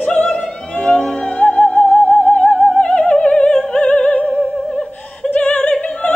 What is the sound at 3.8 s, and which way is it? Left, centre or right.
Opera, left.